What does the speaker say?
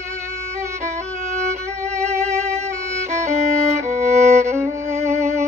(no speech)